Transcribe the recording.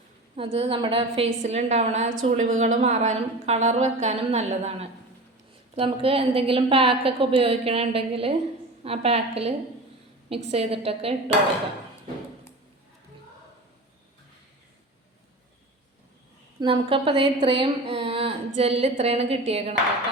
അത് നമ്മുടെ ഫേസിലുണ്ടാവുന്ന ചുളിവുകൾ മാറാനും കളർ വെക്കാനും നല്ലതാണ്. നമുക്ക് എന്തെങ്കിലും പാക്കൊക്കെ ഉപയോഗിക്കണമെന്നുണ്ടെങ്കിൽ ആ പാക്കിൽ മിക്സ് ചെയ്തിട്ടൊക്കെ ഇട്ട് കൊടുക്കാം. നമുക്കപ്പോൾ അതേ ഇത്രയും ജെല്ല് ഇത്രയാണ് കിട്ടിയേക്കണത്.